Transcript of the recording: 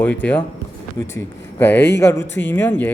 뭐일 때야? 루트 2. 그러니까 a가 루트 2면 얘.